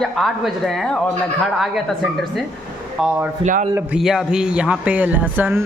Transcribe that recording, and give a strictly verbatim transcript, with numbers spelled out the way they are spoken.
आठ बज रहे हैं और मैं घर आ गया था सेंटर से। और फिलहाल भैया अभी यहाँ पे लहसुन।